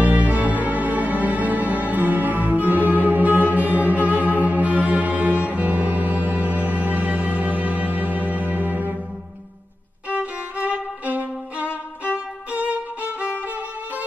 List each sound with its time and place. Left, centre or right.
0.0 s music: right
10.0 s violin: right
11.6 s violin: left
12.5 s violin: right